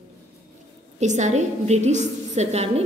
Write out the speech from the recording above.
ये सारे ब्रिटिश सरकार ने।